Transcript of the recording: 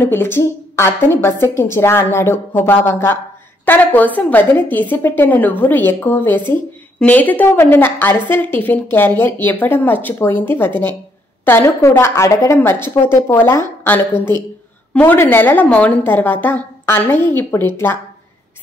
పిలిచి అత్తని బస్సెక్కించిరా అన్నాడు హుభావంగా. తన కోసం వదిన తీసిపెట్టిన నువ్వులు ఎక్కువ వేసి నేతితో వండిన అరిసెల టిఫిన్ క్యారియర్ ఇవ్వడం మర్చిపోయింది వదినే. తను కూడా అడగడం మర్చిపోతే పోలా అనుకుంది. 3 నెలల మౌనం తర్వాత అన్నయ్య ఇప్పుడిట్లా.